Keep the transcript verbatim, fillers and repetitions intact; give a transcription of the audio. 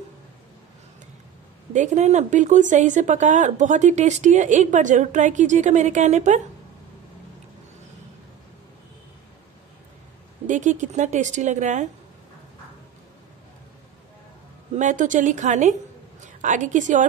देख रहे हैं ना, बिल्कुल सही से पका है और बहुत ही टेस्टी है। एक बार जरूर ट्राई कीजिएगा मेरे कहने पर। देखिए कितना टेस्टी लग रहा है। मैं तो चली खाने, आगे किसी और।